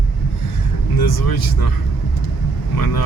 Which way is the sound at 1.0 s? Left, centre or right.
Left.